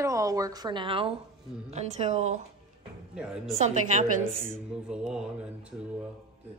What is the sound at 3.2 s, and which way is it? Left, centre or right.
Speech, centre.